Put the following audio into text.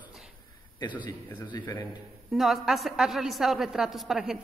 Eso sí, eso es diferente. No, ¿has realizado retratos para gente?